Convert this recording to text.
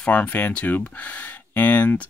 Farm FanTube, and